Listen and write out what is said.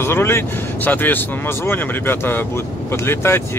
Зарулить. Соответственно, мы звоним, ребята будут подлетать.